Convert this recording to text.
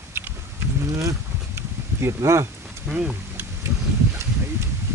ជាតិណា។